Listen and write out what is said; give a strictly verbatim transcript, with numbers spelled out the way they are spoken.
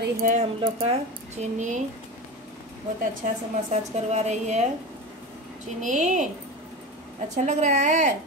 है हम लोग का चीनी बहुत अच्छा से मसाज करवा रही है। चीनी अच्छा लग रहा है।